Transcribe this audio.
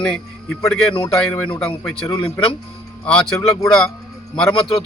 ఇప్పటికే 120, 130 చెరువులు నింపినాం. ఆ చెరువులకు కూడా మరమ్మతులతో.